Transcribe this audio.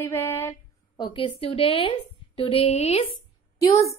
Well. Okay students, today is Tuesday.